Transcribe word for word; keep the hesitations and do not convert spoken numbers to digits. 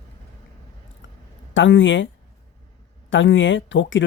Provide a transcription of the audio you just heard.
땅 위에 땅 위에 도끼를.